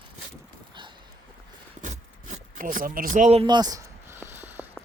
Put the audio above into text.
Позамерзало в нас.